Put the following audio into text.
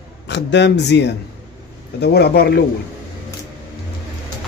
خدام مزيان. هذا هو العبار الأول.